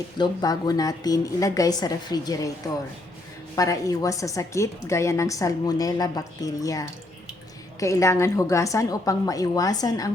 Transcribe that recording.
Itlog bago natin ilagay sa refrigerator para iwas sa sakit gaya ng salmonella bacteria. Kailangan hugasan upang maiwasan ang